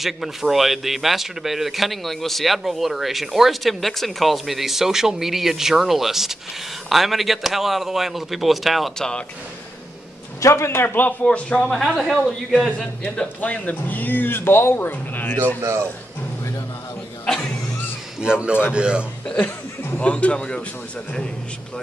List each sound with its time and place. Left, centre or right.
0.0 s speech: centre
8.9 s speech: centre
10.4 s a man's voice: left
11.2 s speech: centre
13.1 s speech: centre
18.2 s speech: centre
20.0 s speech: left